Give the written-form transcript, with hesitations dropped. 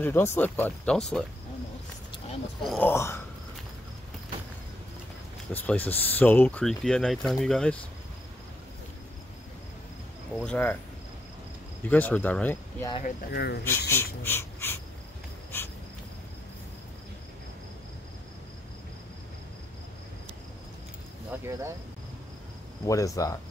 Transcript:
Andrew, don't slip, bud. Don't slip. Almost. I almost fell. Oh. This place is so creepy at nighttime, you guys. What was that? You guys heard that, right? Yeah, I heard that. Yeah, I heard something. You all hear that? What is that?